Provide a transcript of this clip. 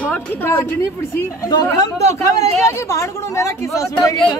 डांटनी पड़सी। धोखा में रह जाएगी, बाहर को मेरा किस्सा सुनेगी।